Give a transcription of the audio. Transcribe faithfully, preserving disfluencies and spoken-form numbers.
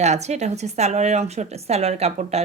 আছে। এটা হচ্ছে সালোয়ারের অংশটা, সালোয়ারের কাপড়টা।